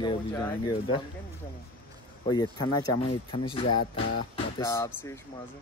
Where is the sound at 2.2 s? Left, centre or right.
Centre.